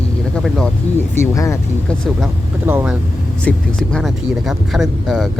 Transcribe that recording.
แล้วก็ไปรอที่ฟิล5นาที ก็สรุปแล้วก็จะรอประมาณ 10ถึง15 นาทีนะครับค่า